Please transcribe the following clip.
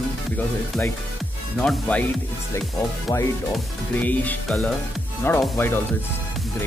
Because it's like not white, it's like off-white, off grayish color. Not off-white also, it's gray.